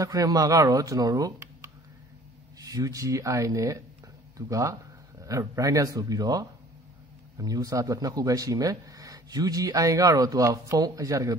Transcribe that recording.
Screen မှာကတော့ကျွန်တော်တို့ UGI နဲ့သူက brightness ဆိုပြီးတော့အမျိုးအစားသူကနှစ်ခုပဲရှိမယ်။ UGI ကတော့သူကဖုန်းအရာတကယ်။